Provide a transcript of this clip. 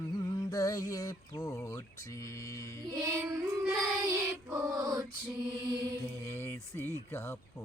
எந்தையே போற்றி. எந்தையே போற்றி. தேசிகா.